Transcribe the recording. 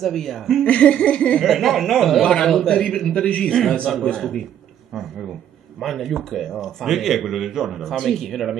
Via. No, no, Guarda, non ti registra adesso questo qui. Ah, ecco. Magna Luke, oh, fame. E chi è quello del Jonathan? Fame chi? Quello era.